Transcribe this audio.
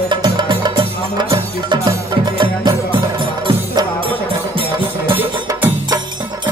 അമർ, വിശാഖ് എന്നീ രണ്ട് ഭക്തന്മാർ ഉത്സവാഘോഷ കമ്മിറ്റി ഓഫീസിലെത്തി.